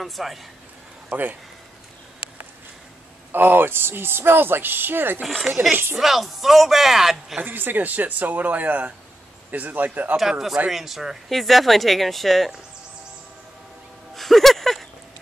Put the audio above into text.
Inside. Okay. Oh, he smells like shit. I think he's taking a shit. He smells so bad. I think he's taking a shit. So what do I, is it like the upper right? Tap the screen, sir. He's definitely taking a shit.